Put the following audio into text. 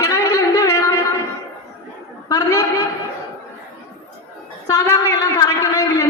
എന്ത് വേണം പറഞ്ഞേ? സാധാരണ എല്ലാം തറയ്ക്കണമെങ്കിൽ.